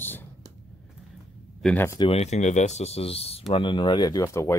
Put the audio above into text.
Didn't have to do anything to this. This is running already. I do have to wipe.